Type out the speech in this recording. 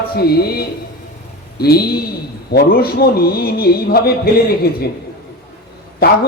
আছে এই পরশমণি ইনি এইভাবে ফেলে রেখেছেন। তাহলে।